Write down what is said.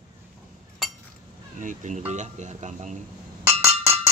Ini blender dulu ya biar gampang nih.